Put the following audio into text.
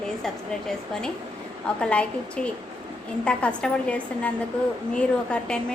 Please subscribe చేసుకొని ఒక like ఇచ్చి, ఇంత కష్టపడి చేస్తున్నందుకు మీరు ఒక 10.